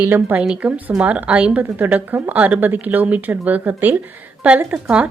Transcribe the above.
மேலும் பயணிக்கும் சுமார் 50 தொடக்கம் 60 கிலோமீட்டர் வேகத்தில் பலத்த.